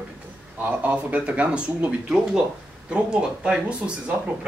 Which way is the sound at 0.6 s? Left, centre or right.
Right.